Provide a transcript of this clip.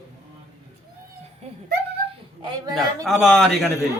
এইবার আমি আবার এখানে ফেললি।